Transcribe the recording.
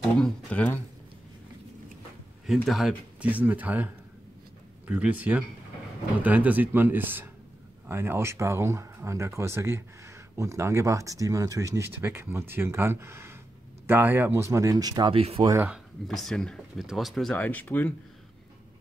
Oben drinnen, hinterhalb diesen Metallbügels hier. Und dahinter sieht man, ist eine Aussparung an der Karosserie unten angebracht, die man natürlich nicht wegmontieren kann. Daher muss man den Stabi vorher ein bisschen mit Rostlöser einsprühen.